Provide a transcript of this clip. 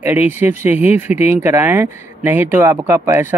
Adhesive से ही fitting कराएं, नहीं तो आपका पैसा।